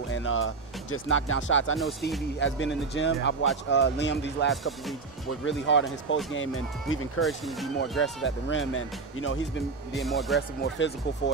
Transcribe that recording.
And just knock down shots. I know Stevie has been in the gym. I've watched Liam these last couple of weeks work really hard on his post game, and we've encouraged him to be more aggressive at the rim. And, you know, he's been being more aggressive, more physical for